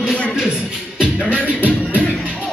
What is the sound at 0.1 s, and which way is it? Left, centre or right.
Music, left.